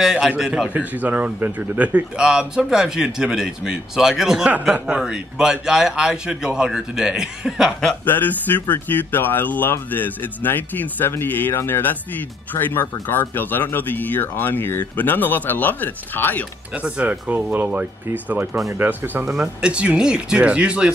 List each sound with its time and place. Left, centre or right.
0.0 s a man's voice: centre
0.7 s speech: centre
7.9 s speech: left
16.7 s speech: centre
19.2 s speech: centre